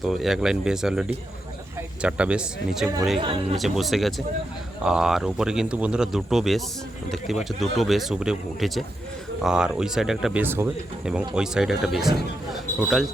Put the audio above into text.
তো এক line base already, চারটা বেস নিচে ভরে নিচে বসে গেছে। আর উপরে কিন্তু বন্ধুরা দুটো বেস দেখতে পাচ্ছ, দুটো বেস উপরে উঠেছে। আর ওই সাইডে একটা বেস হবে এবং ওই সাইডে একটা বেস হবে। টোটাল।